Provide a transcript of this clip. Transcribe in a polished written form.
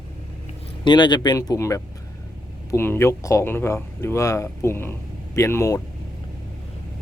นี่น่าจะเป็นปุ่มแบบ ปุ่มยกของหรือเปล่า หรือว่าปุ่มเปลี่ยนโหมด